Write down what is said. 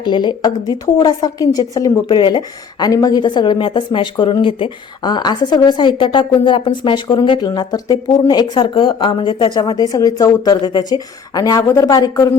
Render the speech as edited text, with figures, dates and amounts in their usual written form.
टाकलेले, अगदी थोडासा किंचितसा लिंबू पिळलेलं आहे आणि मग इथं सगळं मी आता स्मॅश करून घेते. असं सगळं साहित्य टाकून जर आपण स्मॅश करून घेतलं ना, तर ते पूर्ण एकसारखं म्हणजे त्याच्यामध्ये सगळी चव उतरते त्याची. आणि अगोदर बारीक करून.